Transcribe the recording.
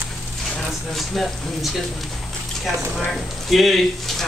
Councilman Smith, excuse me, Councilman Martin. Yay.